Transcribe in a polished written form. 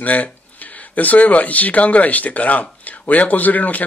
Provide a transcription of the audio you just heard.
ね。で、そういえば1時間ぐらいしてから、親子連れの客